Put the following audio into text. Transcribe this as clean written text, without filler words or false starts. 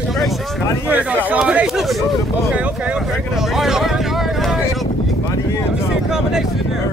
Okay. All right. Let me see a combination in there.